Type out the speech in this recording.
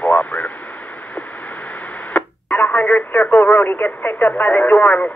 Operator. At 100 Circle Road, he gets picked up by the dorms.